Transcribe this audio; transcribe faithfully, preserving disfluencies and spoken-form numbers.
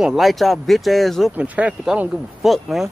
Gonna light y'all bitch ass up in traffic. I don't give a fuck, man.